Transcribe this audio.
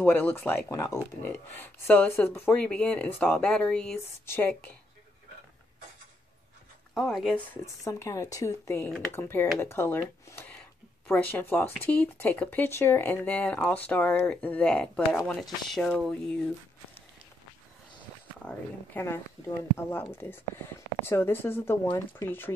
What it looks like when I open it. So it says, before you begin, install batteries, check. Oh, I guess it's some kind of tooth thing to compare the color. Brush and floss teeth, take a picture, and then I'll start that. But I wanted to show you. Sorry, I'm kind of doing a lot with this. So this is the one, Pretty Tree.